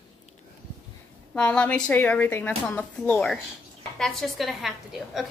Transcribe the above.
Now let me show you everything that's on the floor. That's just gonna have to do. Okay.